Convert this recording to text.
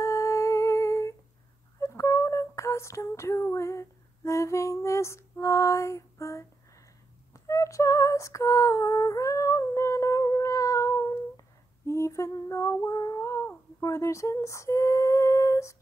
I've grown accustomed to it, living this life, but they just go around and around, even though we're all brothers and sisters.